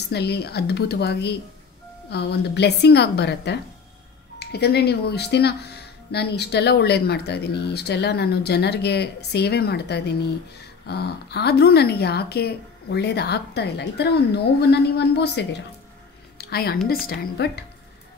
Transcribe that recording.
ನಲ್ಲಿ ಅದ್ಭುತವಾಗಿ ಒಂದು ಬ್ಲೆಸ್ಸಿಂಗ್ ಆಗಿ ಬರುತ್ತೆ. ಯಾಕಂದರೆ ನೀವು ಇಷ್ಟು ದಿನ ನಾನು ಇಷ್ಟೆಲ್ಲ ಒಳ್ಳೇದು ಮಾಡ್ತಾಯಿದ್ದೀನಿ, ಇಷ್ಟೆಲ್ಲ ನಾನು ಜನರಿಗೆ ಸೇವೆ ಮಾಡ್ತಾಯಿದ್ದೀನಿ, ಆದರೂ ನನಗೆ ಯಾಕೆ ಒಳ್ಳೇದು ಆಗ್ತಾ ಇಲ್ಲ, ಈ ಥರ ಒಂದು ನೋವನ್ನು ನೀವು ಅನುಭವಿಸಿದ್ದೀರ. I understand, but.